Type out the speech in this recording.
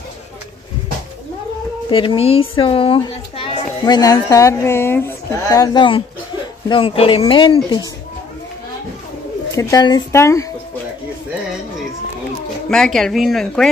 Permiso. Buenas tardes. Buenas tardes. ¿Qué tal, don Clemente? ¿Qué tal están? Pues por aquí usted, disculpe. Va que al fin lo encuentro.